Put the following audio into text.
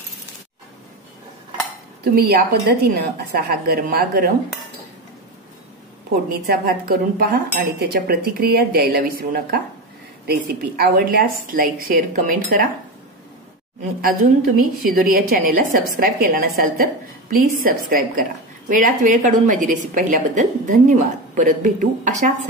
तुम्ही या पद्धतीनं असा हा गरमागरम फोडणीचा भात करून पहा आणि त्याच्या प्रतिक्रिया द्यायला विसरू नका. रेसिपी आवडल्यास like, share, comment करा. अजून तुम्ही शिदोरी या चॅनेलला सबस्क्राईब केला नसाल तर प्लीज सबस्क्राईब करा. वेळात वेळ काढून माझी रेसिपी पाहिल्याबद्दल धन्यवाद. परत भेटू अशाच.